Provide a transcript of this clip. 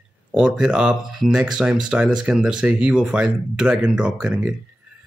और फिर आप next time stylus के अंदर से ही वो file drag and drop करेंगे।